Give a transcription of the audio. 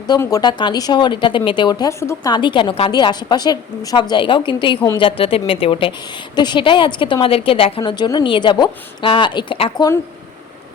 একদম গোটা কান্দি শহর এটাতে মেতে ওঠে। আর শুধু কান্দি কেন, কান্দির আশেপাশের সব জায়গাও কিন্তু এই হোমযাত্রাতে মেতে ওঠে। তো সেটাই আজকে তোমাদেরকে দেখানোর জন্য নিয়ে যাব। এখন।